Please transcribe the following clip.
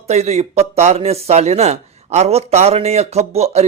25-26ನೇ ಸಾಲಿನ 66ನೆಯ ಕಬ್ಬು.